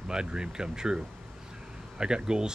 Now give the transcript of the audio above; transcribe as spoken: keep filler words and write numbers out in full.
My dream come true. I got goals.